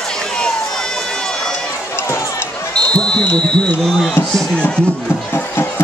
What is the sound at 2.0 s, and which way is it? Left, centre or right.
Run, left.